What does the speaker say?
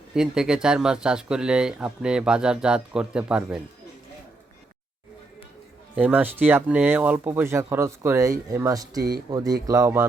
3 থেকে 4 মাস চাষ করলে আপনি বাজারজাত করতে পারবেন। এই মাছটি আপনি অল্প পয়সা খরচ করেই এই মাছটি অধিক লাভবান।